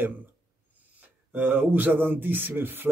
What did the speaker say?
Usa tantissimo il